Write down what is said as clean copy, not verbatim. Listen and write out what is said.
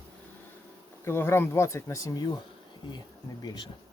Кілограм 20 на сім'ю і не більше.